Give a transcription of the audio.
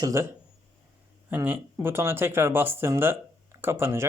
Açıldı. Hani butona tekrar bastığımda kapanacak.